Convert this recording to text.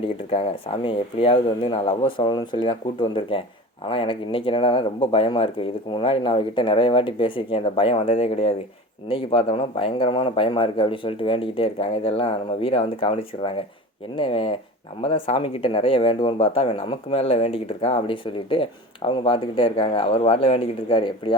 வேண்டிக்கிட்டு இருக்காங்க. சாமி எப்படியாவது வந்து நான் லவ்வை சொல்லணும்னு சொல்லி தான் கூப்பிட்டு வந்திருக்கேன். ஆனால் எனக்கு இன்றைக்கி என்னடா ரொம்ப பயமாக இருக்குது. இதுக்கு முன்னாடி நான் அவகிட்ட நிறைய வாட்டி பேசியிருக்கேன், அந்த பயம் வந்ததே கிடையாது. இன்றைக்கி பார்த்தோம்னா பயங்கரமான பயமாக இருக்குது அப்படின்னு சொல்லிட்டு வேண்டிக்கிட்டே இருக்காங்க. இதெல்லாம் நம்ம வீரா வந்து கவனிச்சிடுறாங்க. என்ன இவன், நம்ம தான் சாமிக்கிட்ட நிறைய வேண்டுவோன்னு பார்த்தா அவன் நமக்கு மேலே வேண்டிக்கிட்டு இருக்கான் அப்படின்னு சொல்லிட்டு அவங்க பார்த்துக்கிட்டே இருக்காங்க. அவர் வாட்டில் வேண்டிக்கிட்டு இருக்காரு, எப்படியா.